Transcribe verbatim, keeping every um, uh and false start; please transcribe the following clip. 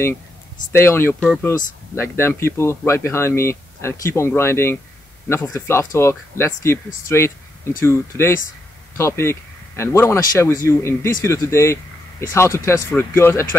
Stay on your purpose, like them people right behind me, and keep on grinding. Enough of the fluff talk. Let's skip straight into today's topic. And what I wanna share with you in this video today is how to test for a girl's attraction.